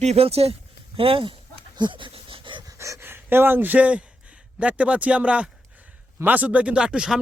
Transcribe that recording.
ফেলছে। হ্যাঁ, এবং সে দেখতে পাচ্ছি আমরা মাসুদ ভাই কিন্তু একটু সামনে।